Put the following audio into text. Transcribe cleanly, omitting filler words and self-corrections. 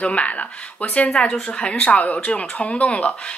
就买了。我现在就是很少有这种冲动了。